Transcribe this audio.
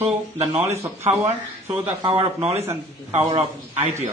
Through the knowledge of power, through the power of knowledge and power of idea.